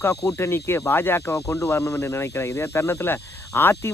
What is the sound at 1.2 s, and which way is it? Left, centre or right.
Speech, left.